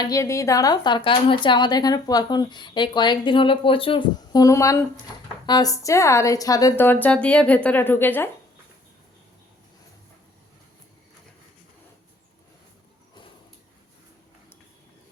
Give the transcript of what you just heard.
লাগিয়ে দিয়ে দাঁড়াও, তার কারণ হচ্ছে আমাদের এখানে এখন এই কয়েকদিন হলো প্রচুর হনুমান আসছে, আর এই ছাদের দরজা দিয়ে ভেতরে ঢুকে যায়।